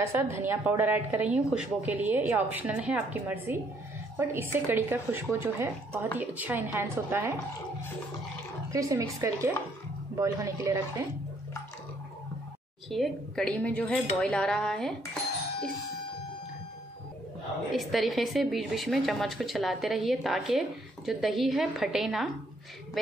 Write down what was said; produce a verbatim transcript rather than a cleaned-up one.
सा धनिया powder add कर रही हूँ खुशबू के लिए, ये ऑप्शनल है, आपकी मर्ज़ी, बट इससे कढ़ी का खुशबू जो है बहुत ही अच्छा इन्हेंस होता है। फिर से मिक्स करके बॉईल होने के लिए रखते हैं। देखिए कढ़ी में जो है बॉईल आ रहा है। इस इस तरीके से बीच बीच में चम्मच को चलाते रहिए ताकि जो दही है फटे ना।